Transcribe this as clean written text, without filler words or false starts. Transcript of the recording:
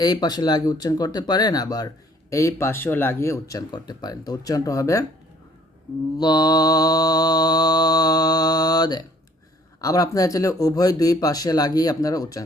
এই পাশে লাগিয়ে উচ্চারণ করতে পারেন, আবার এই পাশেও লাগিয়ে উচ্চারণ করতে পারেন। তো উচ্চারণটা হবে দাদ। আবার আপনারা চাইলে উভয় দুই পাশে লাগিয়ে আপনারা উচ্চারণ।